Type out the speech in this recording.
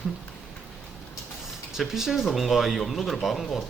제 PC에서 뭔가 이 업로드를 막은 것.